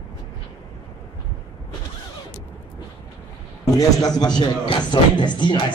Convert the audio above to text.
Jest, nazywa się Gastrointestinal.